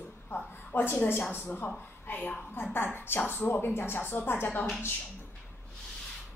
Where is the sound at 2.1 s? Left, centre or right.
Left.